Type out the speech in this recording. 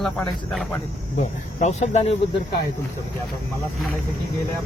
पाडायचं त्याला पाडेल. बरं, रावसाहेब दानवेबद्दल काय आहे तुमचं? म्हणजे आता मला असं म्हणायचं की गेल्या